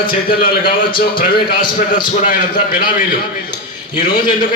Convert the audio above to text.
చైతన్యాలు కావచ్చు, private hospitals కూడా ఆయన అంతా బినామీలు. ఈ రోజు ఎందుకు?